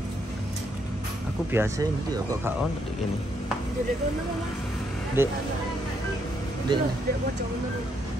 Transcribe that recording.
Aku biasa ini ya kok gak ono di kene. Dek kono, Mas. Dek. Dek. Dek pojok ngono.